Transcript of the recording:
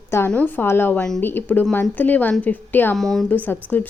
చెప్తాను, ఫాలో అవ్వండి. ఇప్పుడు monthly 150 amount subscription.